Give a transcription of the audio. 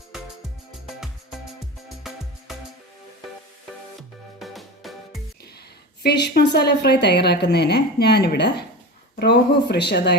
fish masala fry തയ്യാറാക്കുന്നതിന് ഞാനിവിടെ റോഹു fish, അതായത്